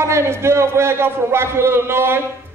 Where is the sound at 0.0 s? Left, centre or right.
Right.